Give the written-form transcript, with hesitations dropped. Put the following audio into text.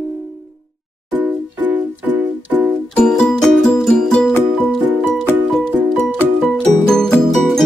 (no speech)